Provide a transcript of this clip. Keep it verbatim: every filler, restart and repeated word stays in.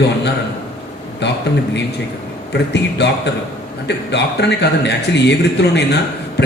అన్నారని డాక్టర్ని బ్లేమ్ చేయకండి. ప్రతి డాక్టర్ అంటే డాక్టర్ అనే కాదండి, యాక్చువల్లీ ఏ వృత్తిలోనైనా.